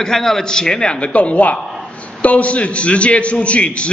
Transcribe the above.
看到的前两个动画都是直接出去。